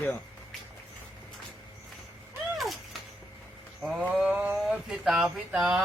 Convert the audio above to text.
โอ้ย พี่เต๋า พี่เต๋า